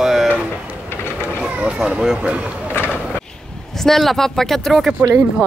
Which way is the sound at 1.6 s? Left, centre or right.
Centre.